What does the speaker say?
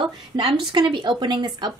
And I'm just going to be opening this up.